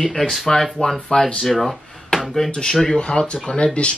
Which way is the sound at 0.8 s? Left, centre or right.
Left.